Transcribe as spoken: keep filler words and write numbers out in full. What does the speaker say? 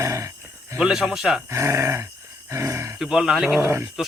বললে সমস্যা? তুই বল, না হলে কিন্তু তোর।